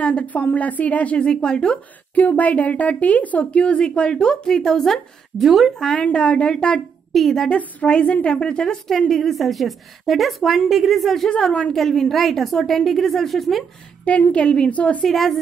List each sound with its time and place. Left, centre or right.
0.0 s a woman's voice: left
1.2 s a woman's voice: left
2.1 s a woman's voice: left
3.6 s a woman's voice: left
4.5 s speech: centre
5.4 s a woman's voice: centre
6.1 s a woman's voice: left
7.1 s speech: centre
7.5 s a woman's voice: left
8.8 s a woman's voice: centre
11.2 s a woman's voice: left
11.7 s a woman's voice: centre
14.0 s a woman's voice: left
15.0 s speech: centre